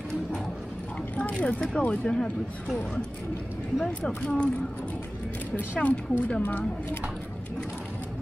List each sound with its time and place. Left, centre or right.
1.1 s speech: centre
3.7 s speech: centre
5.6 s speech: left